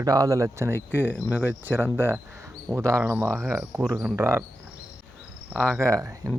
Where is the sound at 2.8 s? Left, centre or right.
Right.